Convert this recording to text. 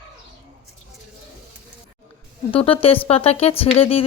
দুটো তেজপাতাকে ছিঁড়ে দিয়ে।